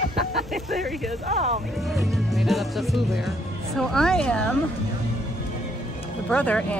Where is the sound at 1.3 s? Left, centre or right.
Right.